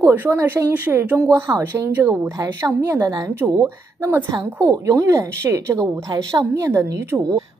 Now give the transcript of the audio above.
如果说呢，声音是中国好声音这个舞台上面的男主，那么残酷永远是这个舞台上面的女主。